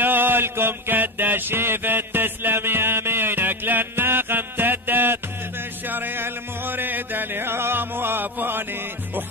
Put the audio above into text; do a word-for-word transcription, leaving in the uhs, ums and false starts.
لكم كد الشيف تسلم يمينك للناقة امتدت. بشر يا المريد اليوم وافوني.